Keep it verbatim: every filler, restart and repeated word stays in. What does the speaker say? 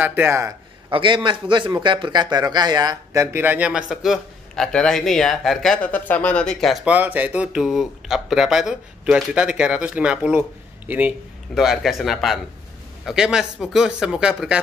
Ada. Oke Mas Puguh, semoga berkah barokah ya. Dan pilihannya Mas Teguh adalah ini ya. Harga tetap sama nanti gaspol, yaitu du, berapa itu? dua juta tiga ratus lima puluh ini untuk harga senapan. Oke Mas Puguh, semoga berkah.